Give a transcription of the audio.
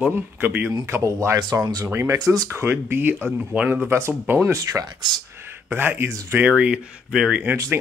Could be in a couple of live songs and remixes. Could be in one of the Vessel bonus tracks. But that is very, very interesting.